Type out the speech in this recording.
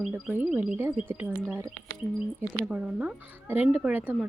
கொண்டு போய் வெளியில் விற்றுட்டு வந்தார். எத்தனை பழம்னா 2 பழத்தை மட்டும்.